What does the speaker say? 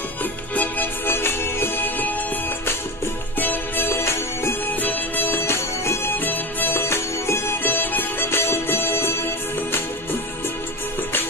(no speech)